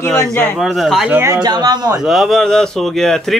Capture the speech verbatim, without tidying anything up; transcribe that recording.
बन जाए, खाली है जामा मॉल। जबरदस्त हो गया है। थ्री।